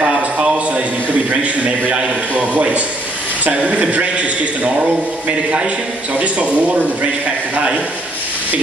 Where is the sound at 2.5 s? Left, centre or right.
Right.